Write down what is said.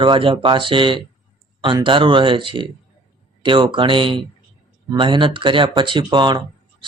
દરવાજા પાસે અંધારું રહે છે. તેઓ ઘણી મહેનત કર્યા પછી પણ.